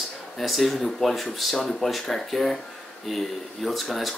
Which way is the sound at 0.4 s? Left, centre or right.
Centre.